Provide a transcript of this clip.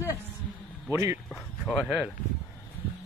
This. What are you... Go ahead.